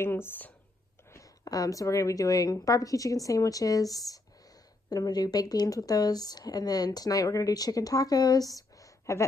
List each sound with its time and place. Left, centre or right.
0.0 s speech: left
1.1 s speech: left